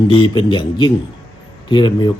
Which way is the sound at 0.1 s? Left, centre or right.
Centre.